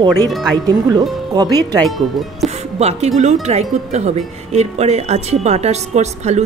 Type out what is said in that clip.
পরের আইটেমগুলো কবে ট্রাই করব? বাকিগুলোও ট্রাই করতে হবে। এরপরে আছে বাটারস্কচ।